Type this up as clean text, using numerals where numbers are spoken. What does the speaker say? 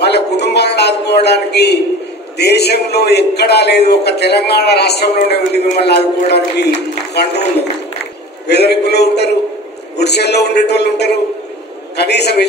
వాళ్ళ కుటుంబాలను ఆదుకోవడానికి దేశంలో ఎక్కడా లేదు, ఒక తెలంగాణ రాష్ట్రంలోనే ఉంది మిమ్మల్ని ఆదుకోవడానికి కంట్రోల్. బెదరింపులో ఉంటారు, గుడిసెల్లో ఉండేటోళ్ళు ఉంటారు, కనీసం.